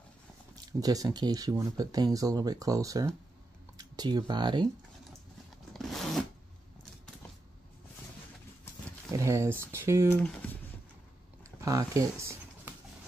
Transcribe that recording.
just in case you want to put things a little bit closer to your body. It has two pockets.